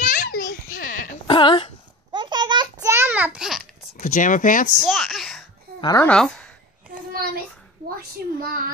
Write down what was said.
Pajama pants. Huh? Look, I got pajama pants. Pajama pants? Yeah. I don't know. Because Mom is washing mine.